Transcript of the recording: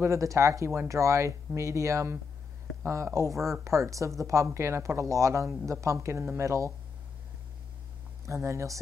Bit of the tacky when dry, medium, over parts of the pumpkin. I put a lot on the pumpkin in the middle, and then you'll see.